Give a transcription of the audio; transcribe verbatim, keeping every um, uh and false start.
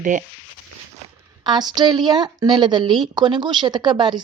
Australia ನೆಲದಲ್ಲಿ ಕೊನೆಗೂ ಶತಕ ಬಾರಿಸಿದ.